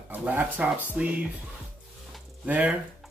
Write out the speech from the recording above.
A laptop sleeve there.